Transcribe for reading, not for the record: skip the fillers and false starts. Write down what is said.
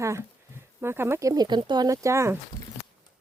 ค่ะ มาค่ะ มาเก็บเห็ดกันต่อนะจ้า